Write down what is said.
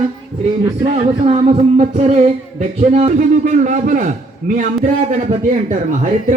శ్రీ విశ్వావసునామ సంవత్సరే దక్షిణ చదువుకోని లోపల మీ అమ్ద్రా గణపతి అంటారు. హరిద్ర.